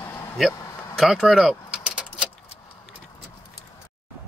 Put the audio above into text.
Yep, conked right out.